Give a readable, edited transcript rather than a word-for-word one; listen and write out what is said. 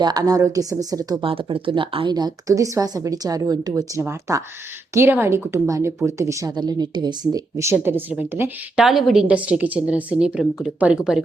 అనారోగ్య సమస్యలతో బాధపడుతున్న ఆయన తుది శ్వాస విడిచారు అంటూ వచ్చిన వార్త కీరవాణి కుటుంబాన్ని పూర్తి విషాదంలో నెట్టివేసింది. విషయం తెలిసిన వెంటనే టాలీవుడ్ ఇండస్ట్రీకి చెందిన సినీ ప్రముఖులు పరుగు.